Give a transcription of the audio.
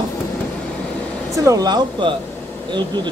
It's a little loud, but it'll do the